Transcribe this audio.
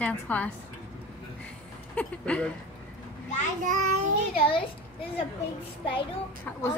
Dance class. Guys, did you notice there's a big spider? Was